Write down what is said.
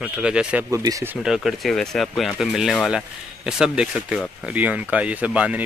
Metre का, जैसे आपको 20-20 मीटर का कट चाहिए वैसे आपको यहाँ पे मिलने वाला है। ये सब देख सकते हो आप, रियोन का ये सब बांधनी।